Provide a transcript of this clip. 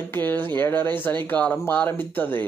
ஏழரை சனிக்காலம் ஆரம்பித்தது.